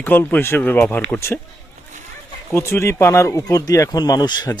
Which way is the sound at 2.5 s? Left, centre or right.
Left.